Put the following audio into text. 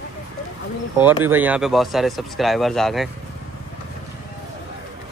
और भी भाई यहाँ पे बहुत सारे सब्सक्राइबर्स आ गए।